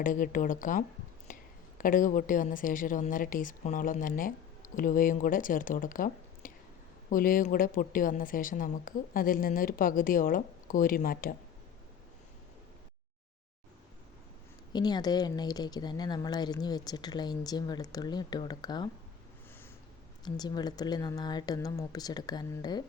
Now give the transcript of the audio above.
കടുക് ഇട്ട് കൊടുക്കാം. കടുക് പൊട്ടി വന്ന ശേഷം ഒരു 1.5 ടീസ്പൂണോളം തന്നെ ഉലുവയും കൂടെ ചേർത്ത് കൊടുക്കാം. ഉലുവയും കൂടെ പൊട്ടി വന്ന ശേഷം നമുക്ക് അതിൽ നിന്നൊരു പകുതിയോളം കോരി മാറ്റാം. ഇനി അതേ എണ്ണയിലേക്ക് തന്നെ നമ്മൾ അരിഞ്ഞു വെച്ചിട്ടുള്ള ഇഞ്ചിയും വെളുത്തുള്ളിയും ഇട്ട് കൊടുക്കാം. ഇഞ്ചിയും വെളുത്തുള്ളി നന്നായിട്ടൊന്ന് മൂപ്പിച്ചെടുക്കാനുണ്ട്.